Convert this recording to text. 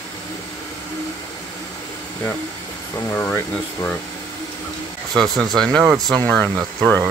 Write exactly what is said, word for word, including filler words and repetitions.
Yep, somewhere right in this throat. So since I know it's somewhere in the throat,